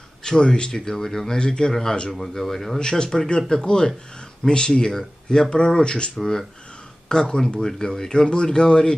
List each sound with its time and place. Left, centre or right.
0.2 s speech: centre
2.8 s speech: centre